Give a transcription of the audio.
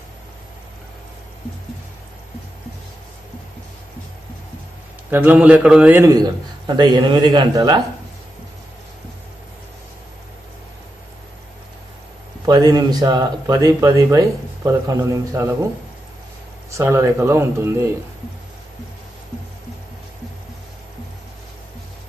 గంటల ముళ్ళు ఎక్కడ ఉన్నది? 8 గంటలు. అంటే 8 గంటల 10 నిమిషాల 10 10/11 నిమిషాలకు సరళ రేఖలో ఉంటుంది.